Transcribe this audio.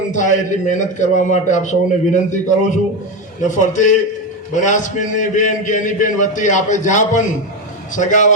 થાય એટલી મહેનત કરવા માટે આપ સૌને વિનંતી કરું છું. ને ફરતી બનાસબેનની બેન, ગેનીબેન વતી આપે જ્યાં પણ સગા.